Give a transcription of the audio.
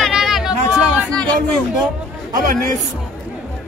Nachilabafunda ulwimbo abanesu.